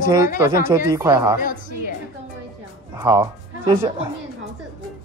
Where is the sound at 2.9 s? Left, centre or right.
Centre.